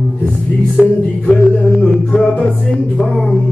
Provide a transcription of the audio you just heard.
Es fließen die Quellen und Körper sind warm.